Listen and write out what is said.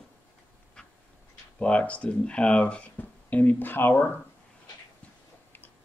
Blacks didn't have any power.